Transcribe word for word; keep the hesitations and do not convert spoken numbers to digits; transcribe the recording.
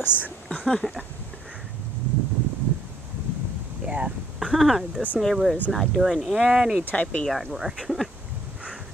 Yeah, this neighbor is not doing any type of yard work.